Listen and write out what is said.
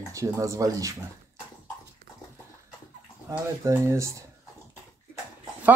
Jak cię nazwaliśmy. Ale to jest.